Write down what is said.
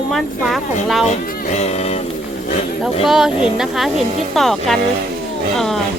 ม่านฟ้าของเรา แล้วก็หินนะคะ หินที่ต่อกัน